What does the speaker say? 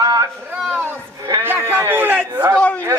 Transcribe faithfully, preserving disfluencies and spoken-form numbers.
Raz! Ja hamulec zwolnię!